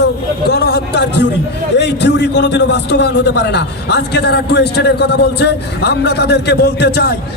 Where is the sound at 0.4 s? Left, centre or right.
Left.